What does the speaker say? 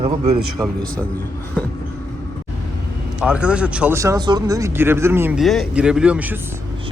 Araba böyle çıkabiliyor sadece. Arkadaşlar, çalışana sordum, dedim ki girebilir miyim diye. Girebiliyormuşuz.